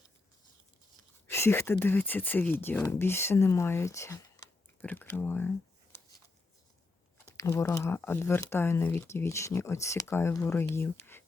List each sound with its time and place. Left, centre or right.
1.3 s speech: centre
7.3 s speech: centre